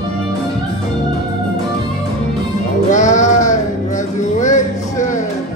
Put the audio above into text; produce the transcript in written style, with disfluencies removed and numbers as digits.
All right, graduation.